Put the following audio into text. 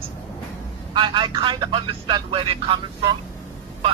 I kind of understand where they're coming from, but